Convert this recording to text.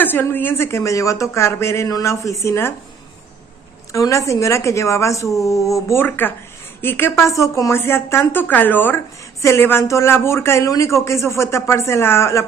Fíjense que me llegó a tocar ver en una oficina a una señora que llevaba su burka. ¿Y qué pasó? Como hacía tanto calor, se levantó la burka y lo único que hizo fue taparse la